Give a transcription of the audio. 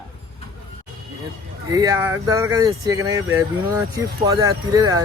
এই এক দাদার কাছে এসেছি, এখানে বিভিন্ন ধরনের চিপস পাওয়া যায়, তিলের।